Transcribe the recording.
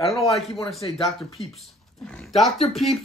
I don't know why I keep wanting to say Dr. Peeps. Dr. Peeps.